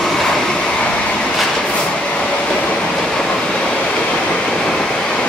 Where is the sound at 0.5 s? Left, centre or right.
Left.